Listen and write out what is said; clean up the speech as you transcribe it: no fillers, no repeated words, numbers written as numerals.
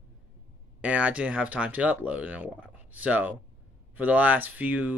And I didn't have time to upload in a while. So, for the last few